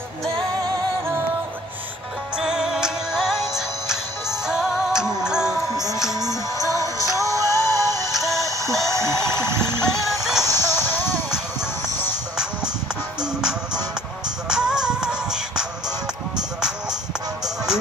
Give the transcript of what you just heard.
Battle, but daylight is so Come on, Mama, close. It's not bothering me. So don't you worry about a thing. We're gonna be alright.